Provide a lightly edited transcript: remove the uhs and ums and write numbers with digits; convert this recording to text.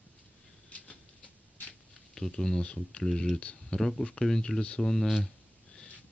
Тут у нас вот лежит ракушка вентиляционная.